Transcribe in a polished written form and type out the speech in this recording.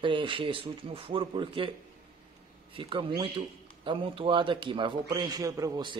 Preencher esse último furo porque fica muito amontoado aqui, mas vou preencher para vocês.